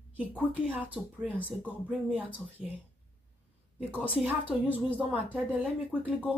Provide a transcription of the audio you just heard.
He quickly had to pray and say, God, bring me out of here. Because he had to use wisdom and tell them, let me quickly go.